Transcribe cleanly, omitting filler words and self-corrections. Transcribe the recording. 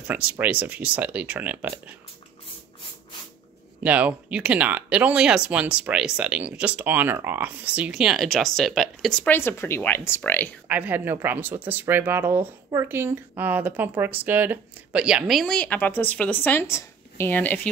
Different sprays if you slightly turn it, but no, you cannot. It only has one spray setting, just on or off, so you can't adjust it, but it sprays a pretty wide spray. I've had no problems with the spray bottle working. The pump works good. But yeah, mainly I bought this for the scent, and if you